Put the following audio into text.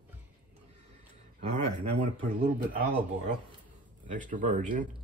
All right, and I want to put a little bit of olive oil, extra virgin.